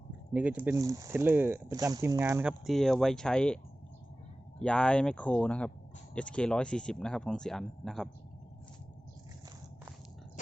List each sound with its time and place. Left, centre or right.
0.3 s speech: centre
4.6 s speech: centre